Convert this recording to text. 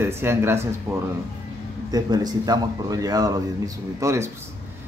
Decían gracias por, te felicitamos por haber llegado a los 10.000 suscriptores. Pues.